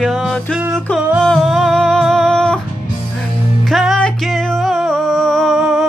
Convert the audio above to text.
갈게요.